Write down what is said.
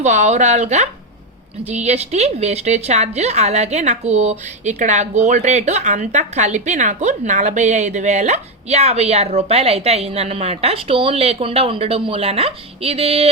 ఓవరాల్గా GST, wastage charge, అలాగే నాకు ఇక్కడ గోల్డ్ రేటు అంతా కలిపి నాకు 45,056 రూపాయలు అయితే అయిందన్నమాట. స్టోన్ లేకుండా ఉండడం మూలన ఇది.